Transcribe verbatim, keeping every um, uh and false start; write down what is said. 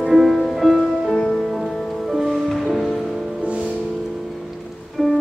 (no speech)